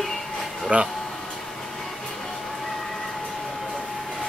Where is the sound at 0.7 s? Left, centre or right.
Right.